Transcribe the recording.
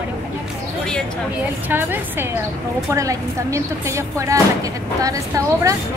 Uriel Chávez. Se aprobó por el ayuntamiento que ella fuera la que ejecutara esta obra.